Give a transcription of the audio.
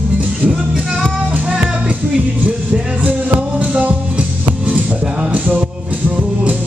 Look at all the happy creatures dancing on and on. A dinosaur control.